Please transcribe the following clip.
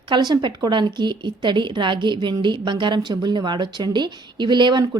కలశం పెట్టుకోవడానికి ఇత్తడి, రాగి, వెండి, బంగారం చెంబుల్ని వాడొచ్చండి. ఇవి లేవనుకుంటే.